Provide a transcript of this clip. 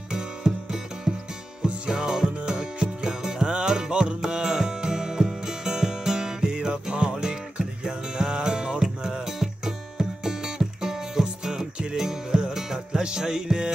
O'z yorini kutganlar bormi? Bevafolik qilganlar bormi? Do'stim, keling bir dardlashaylik.